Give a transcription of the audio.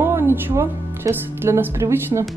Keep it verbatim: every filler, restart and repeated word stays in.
Но ничего, сейчас для нас привычно.